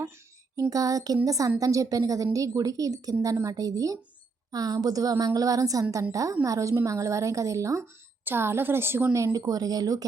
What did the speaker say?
ఇంకా కింద సంత అని చెప్పాను కదండి, గుడికి కింద అనమాట ఇది. మంగళవారం సంత అంట. ఆ రోజు మేము మంగళవారం కదా వెళ్ళాం. చాలా ఫ్రెష్గా ఉన్నాయండి కూరగాయలు.